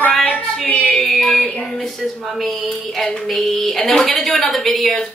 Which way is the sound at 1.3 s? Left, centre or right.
Left.